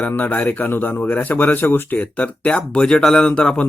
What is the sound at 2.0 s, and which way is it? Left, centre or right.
Speech, left.